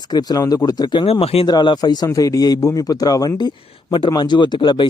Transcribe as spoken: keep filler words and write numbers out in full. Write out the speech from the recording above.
டிஸ்கிரிப்ஷனில் வந்து கொடுத்துருக்கேங்க. மஹேந்திரால five seven five DI Bhoomiputra வண்டி மற்றும் அஞ்சு கொத்து கலப்பை.